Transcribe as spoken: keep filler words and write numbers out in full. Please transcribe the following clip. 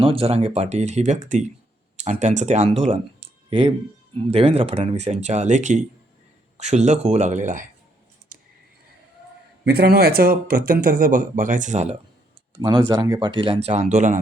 मनोज जरांगे पाटील ही व्यक्ती आणि त्यांचं ते आंदोलन हे देवेंद्र फडणवीस यांच्या लेखी क्षुल्लक होऊ लागलेलं आहे. मित्रांनो, याचं प्रत्यंतर जर बघ बघायचं झालं मनोज जरांगे पाटील यांच्या आंदोलनाचं.